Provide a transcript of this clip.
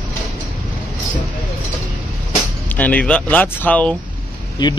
And that's how you do.